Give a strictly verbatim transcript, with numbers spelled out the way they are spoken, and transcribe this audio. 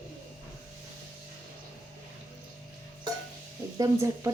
एकदम झटपट.